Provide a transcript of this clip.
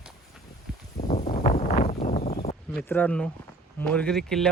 मित्रांनो, मोरगिरी किल्ल्या.